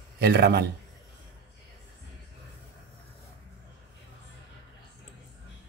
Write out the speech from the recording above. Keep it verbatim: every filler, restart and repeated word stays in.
El Ramal.